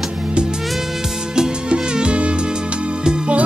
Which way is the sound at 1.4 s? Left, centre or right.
Centre.